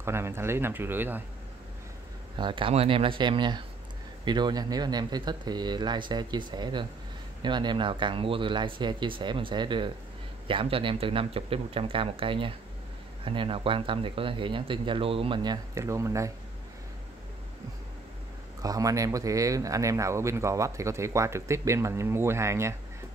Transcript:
Con này mình thanh lý 5,5 triệu thôi. Rồi, cảm ơn anh em đã xem nha video nha. Nếu anh em thấy thích thì like, share, chia sẻ thôi. Nếu anh em nào cần mua thì like, share, chia sẻ, mình sẽ được giảm cho anh em từ 50 đến 100k một cây nha. Anh em nào quan tâm thì có thể nhắn tin Zalo của mình nha, Zalo mình đây. Còn không anh em có thể, anh em nào ở bên Gò Vấp thì có thể qua trực tiếp bên mình mua hàng nha.